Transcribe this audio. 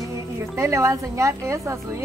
Y usted le va a enseñar eso a su hijo.